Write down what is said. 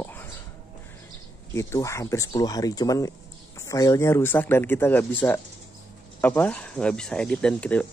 Itu hampir 10 hari, cuman filenya rusak dan kita nggak bisa edit dan kita.